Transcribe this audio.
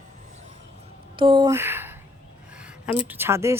তো আমি একটু ছাদে।